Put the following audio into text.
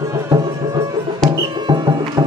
(no speech)